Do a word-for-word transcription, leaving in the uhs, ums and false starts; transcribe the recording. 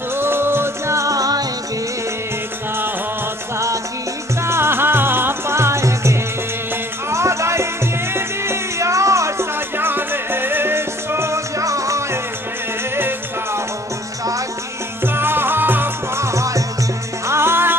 सो जाएंगे, कहो साकी कहाँ पाएंगे। आ गई नींदिया सजाने सो जाएंगे, कहो साकी कहाँ पाएंगे।